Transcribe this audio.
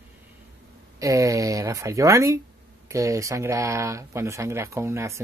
Rafael Giovanni, que sangra cuando sangras con una.